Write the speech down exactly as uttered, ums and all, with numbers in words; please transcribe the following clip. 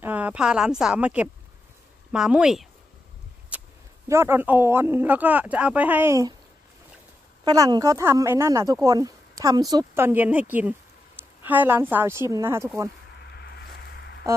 พาหลานสาวมาเก็บ หมามุ้ย ยอดอ่อนๆแล้วก็จะเอาไปให้ ฝรั่งเขาทำไอ้นั่นน่ะทุกคนทำซุปตอนเย็นให้กิน ให้หลานสาวชิมนะคะทุกคน